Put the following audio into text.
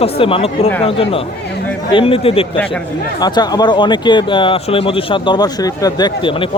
আসছে মানত পূরণ করার জন্য, এমনিতে দেখতে আসে। আচ্ছা, আবার অনেকে আসলে মজিদ শাহ দরবার শরীফটা দেখতে মানে।